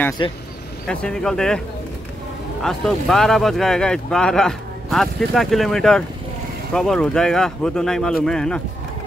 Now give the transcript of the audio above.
यहाँ से निकलते हैं। आज तो 12 बज गए गाइस, 12। आज कितना किलोमीटर कवर हो जाएगा वो तो नहीं मालूम है ना।